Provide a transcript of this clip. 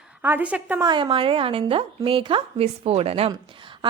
അതിശക്തമായ മഴയാണെന്ത്? മേഘവിസ്ഫോടനം.